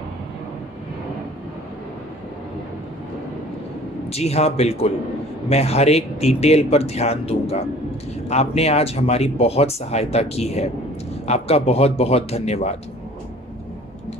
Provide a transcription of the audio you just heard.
जी हाँ, बिल्कुल। मैं हर एक डिटेल पर ध्यान दूँगा। आपने आज हमारी बहुत सहायता की है। आपका बहुत-बहुत धन्यवाद।